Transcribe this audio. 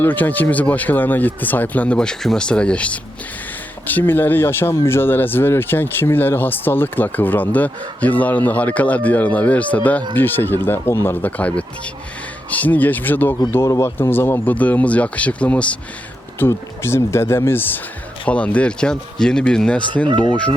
Ölürken kimisi başkalarına gitti, sahiplendi, başka kümeslere geçti. Kimileri yaşam mücadelesi verirken kimileri hastalıkla kıvrandı. Yıllarını harikalar diyarına verse de bir şekilde onları da kaybettik. Şimdi geçmişe doğru baktığımız zaman bıdığımız, yakışıklımız, bizim dedemiz falan derken yeni bir neslin doğuşunu